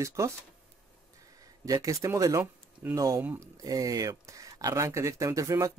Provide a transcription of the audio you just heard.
Discos, ya que este modelo no arranca directamente el FreeMac.